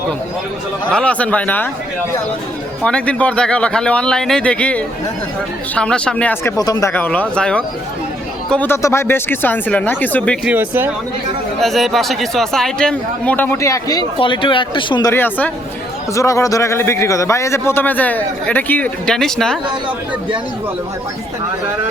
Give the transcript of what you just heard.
ভালো আছেন ভাই? না, অনেকদিন পর দেখা হলো, খালি অনলাইনেই দেখি, সামনাসামনি আজকে প্রথম দেখা হলো। যাই হোক, কবুতর তো ভাই বেশ কিছু আনছিলেন না, কিছু বিক্রি হয়েছে। এই যে এই পাশে কিছু আছে, আইটেম মোটামুটি একই, কোয়ালিটিও একটা সুন্দরই আছে, জোড়া করে ধরে গেলে বিক্রি করে। ভাই এই যে প্রথমে যে এটা কি ড্যানিশ না? ড্যানিশ বলে ভাই, পাকিস্তানি।